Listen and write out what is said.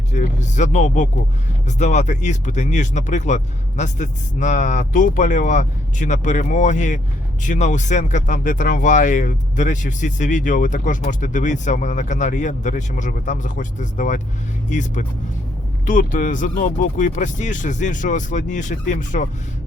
З одного боку здавати іспити, ніж, наприклад, на Туполєва, чи на Перемоги, чи на Усенка, там, де трамваї. До речі, всі ці відео ви також можете дивитися, у мене на каналі є. До речі, може, ви там захочете здавати іспит. Тут з одного боку і простіше, з іншого складніше тим, що